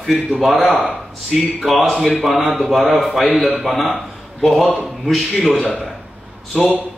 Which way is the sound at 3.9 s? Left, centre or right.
Centre.